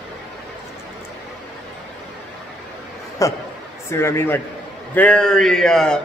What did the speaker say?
See what I mean? Like very